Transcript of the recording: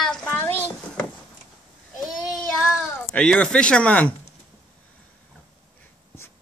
Mommy. Are you a fisherman?